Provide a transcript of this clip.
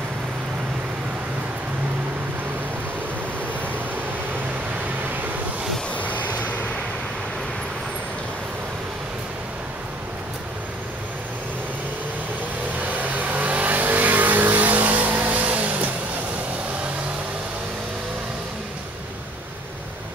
(no speech)